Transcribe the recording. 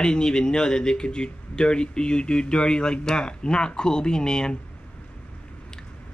Didn't even know that they could do dirty like that. Not cool bean, man.